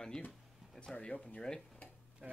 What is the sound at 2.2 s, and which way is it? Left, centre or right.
Speech, right.